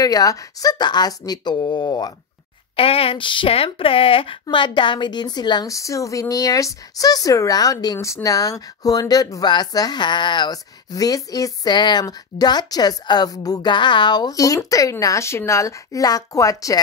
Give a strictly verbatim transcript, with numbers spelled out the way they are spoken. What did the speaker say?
Area sa taas nito. And syempre, madami din silang souvenirs sa surroundings ng Hundertwasser House. This is Sam, Duchess of Bugao, International Lakwatchera.